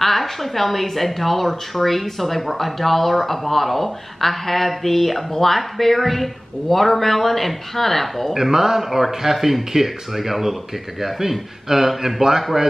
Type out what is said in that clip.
I actually found these at Dollar Tree, so they were $1 a bottle. I have the blackberry, watermelon, and pineapple. And mine are caffeine kicks, so they got a little kick of caffeine. And black